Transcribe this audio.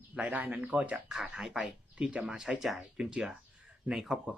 รายได้นั้นก็จะขาดหายไปที่จะมาใช้จ่ายจุนเจือในครอบครัว